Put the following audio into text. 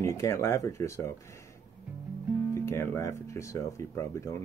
You can't laugh at yourself. If you can't laugh at yourself, you probably don't.